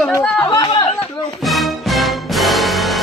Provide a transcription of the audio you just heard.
चलो।